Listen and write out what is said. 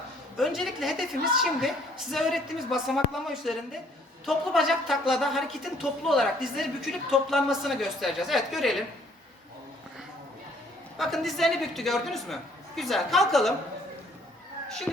Öncelikle hedefimiz şimdi size öğrettiğimiz basamaklama üzerinde toplu bacak taklada hareketin toplu olarak dizleri bükülüp toplanmasını göstereceğiz. Evet, görelim. Bakın dizlerini büktü, gördünüz mü? Güzel, kalkalım. Şimdi